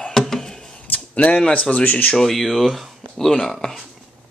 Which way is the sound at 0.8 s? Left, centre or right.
Left.